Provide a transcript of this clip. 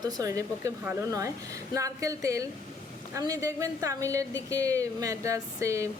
শরীরের পক্ষে ভালো নয়। নারকেল তেল আপনি দেখবেন তামিলের দিকে, ম্যাড্রাসে।